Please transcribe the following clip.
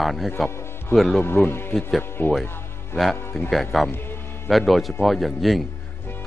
ให้กับเพื่อนร่วมรุ่นที่เจ็บป่วยและถึงแก่กรรม และโดยเฉพาะอย่างยิ่ง